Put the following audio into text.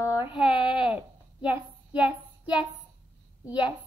Head. Yes, yes, yes. Yes.